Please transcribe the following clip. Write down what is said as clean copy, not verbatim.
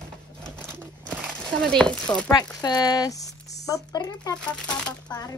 Some of these for breakfast.